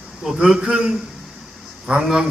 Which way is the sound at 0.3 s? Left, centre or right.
Centre.